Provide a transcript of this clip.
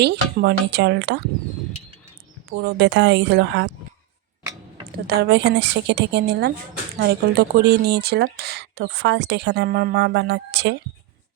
বনি চালটা পুরো ব্যথা হয়ে গেছিলো হাত। তো তারপর এখানে সেকে ঠেকে নিলাম, নারকেলটা কুড়িয়ে নিয়েছিলাম। তো ফার্স্ট এখানে আমার মা বানাচ্ছে।